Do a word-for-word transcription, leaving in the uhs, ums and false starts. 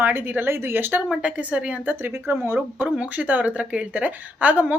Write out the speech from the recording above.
ಮಾಡಿದಿರಲ್ಲ, ಇದು ಎಷ್ಟರ ಮಟ್ಟಕ್ಕೆ ಸರಿ ಅಂತ ತ್ರಿವಿಕ್ರಮ್ ಅವರು ಅವರು ಮೋಕ್ಷಿತ ಅವ್ರ ಹತ್ರ ಕೇಳ್ತಾರೆ. ಆಗ.